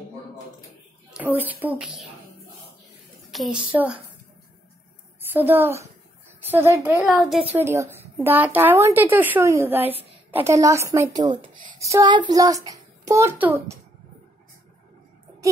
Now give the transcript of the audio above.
Oh, spooky. Okay, so the drill of this video that I wanted to show you guys that I lost my tooth. So I've lost 4 tooth.